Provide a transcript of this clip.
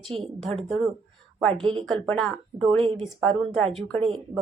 धडधड वाढलेली कल्पना डोळे विस्फारून राजीवकडे.